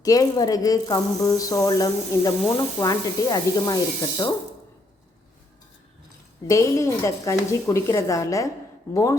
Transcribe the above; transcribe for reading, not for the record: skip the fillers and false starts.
கேழ்வரகு, கம்பு, சோளம் இந்த மூணு குவான்டிட்டி அதிகமாக இருக்கட்டும். டெய்லி இந்த கஞ்சி குடிக்கிறதால போன்